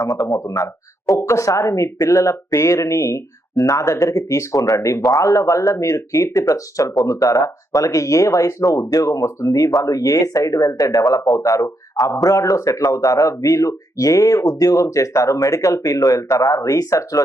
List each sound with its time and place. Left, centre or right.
0.0 s speech: left